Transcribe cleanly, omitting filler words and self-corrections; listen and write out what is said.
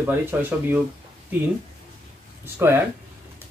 পারি 600 বিয়োগ 3 স্কোয়ার।